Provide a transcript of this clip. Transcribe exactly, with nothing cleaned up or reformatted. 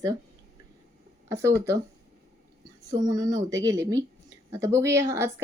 असं होतं. सो म्हणून नव्हते गेले मी. आता बघूया आज.